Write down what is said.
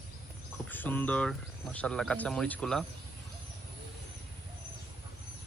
খুব সুন্দর মাশাআল্লাহ কাঁচামরিচগুলা।